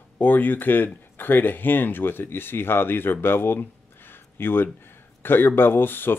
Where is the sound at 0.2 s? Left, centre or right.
Left.